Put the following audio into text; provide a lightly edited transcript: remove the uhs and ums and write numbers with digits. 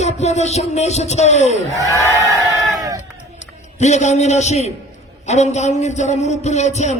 আপনাদের সামনে এসেছে। প্রিয় গাংনীবাসী এবং গাংনীর যারা মুরব্বী রয়েছেন,